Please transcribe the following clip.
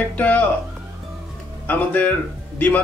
একটা আমাদের দ্বিমাত্রিক।